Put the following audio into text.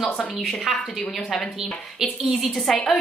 Not something you should have to do when you're 17. It's easy to say, oh